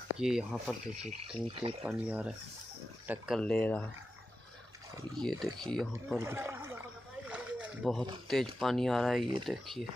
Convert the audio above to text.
ये यहाँ पर देखिए कितनी तेज पानी आ रहा है, टक्कर ले रहा है। ये देखिए यहाँ पर भी बहुत तेज पानी आ रहा है। ये देखिए।